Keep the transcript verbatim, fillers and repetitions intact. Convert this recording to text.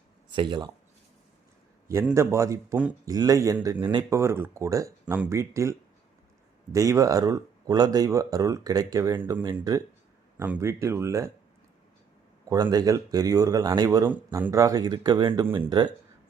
செய்யலாம். எந்த பாதிப்பும் இல்லை என்று நினைப்பவர்கள் கூட நம் வீட்டில் தெய்வ அருள், குலதெய்வ அருள் கிடைக்க வேண்டும் என்று, நம் வீட்டில் உள்ள குழந்தைகள், பெரியோர்கள் அனைவரும் நன்றாக இருக்க வேண்டும் என்ற.